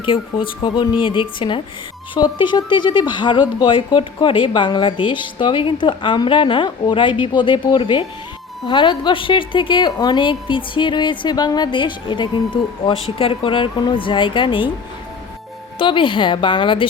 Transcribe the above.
কেউ খোঁজ খবর নিয়ে দেখছে না। সত্যি সত্যি যদি ভারত বয়কট করে বাংলাদেশ, তবে কিন্তু আমরা না, ওরাই বিপদে পড়বে। ভারতবর্ষের থেকে অনেক পিছিয়ে রয়েছে বাংলাদেশ, এটা কিন্তু অস্বীকার করার কোনো জায়গা নেই। তবে হ্যাঁ, বাংলাদেশ।